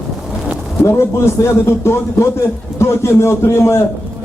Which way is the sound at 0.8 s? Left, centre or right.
Left.